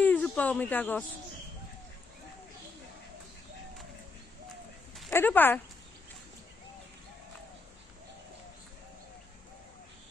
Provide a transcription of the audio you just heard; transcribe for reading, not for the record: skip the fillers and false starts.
এইজোপা অমিতা গছ। এইটো পাৰ।